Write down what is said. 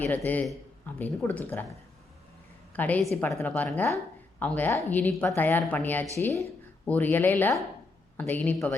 அப்படின்னு கொடுத்துருக்குறாங்க. கடைசி படத்தில் பாருங்கள், அவங்க இனிப்பை தயார் பண்ணியாச்சு. ஒரு இலையில அந்த இனிப்பை.